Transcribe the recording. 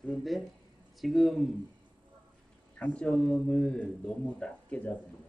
그런데 지금 당점을 너무 낮게 잡은 거예요.